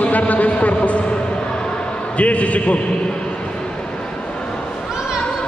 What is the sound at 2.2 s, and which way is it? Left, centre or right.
Speech, left.